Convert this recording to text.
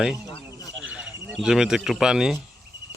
জমিতে একটু পানি।